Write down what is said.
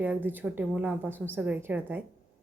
अगदी छोटे मुलांपासून सगळे खेळत आहे.